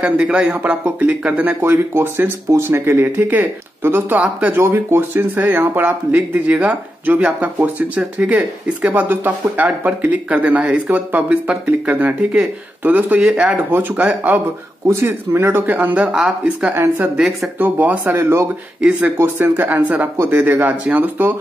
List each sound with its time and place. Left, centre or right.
0.0 s speech: centre
1.6 s speech: right
4.6 s speech: right
13.3 s speech: centre
13.7 s speech: right
14.9 s speech: right
18.8 s speech: centre
19.1 s speech: right